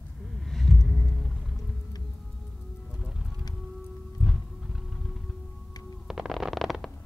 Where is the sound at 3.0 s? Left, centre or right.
Centre.